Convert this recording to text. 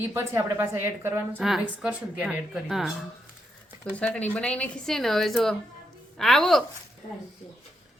એ પછી આપણે પાછા એડ કરવાનું છે, મિક્સ કરશું ને ત્યારે એડ કરી દઈશું. તો ચટણી બનાવી નાખી છે ને, હવે જો આવો.